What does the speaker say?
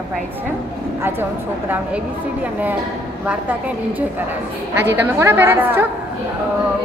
ભાઈ છે. આજે હું છોકરાઓને ABCD અને વાર્તા કહીને એન્જોય કરાવીશ. આજે તમે કોના પેરેન્ટ્સ છો?